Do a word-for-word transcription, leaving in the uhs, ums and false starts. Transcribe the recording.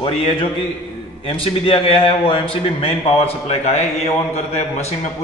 और ये जो कि M C B दिया गया है वो M C B main power supply का है। ये ऑन करते हैं मशीन में।